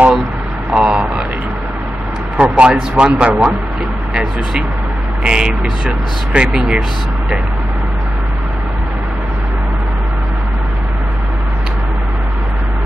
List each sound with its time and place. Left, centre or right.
0.7 s speech: centre
2.3 s speech: centre
5.2 s speech: centre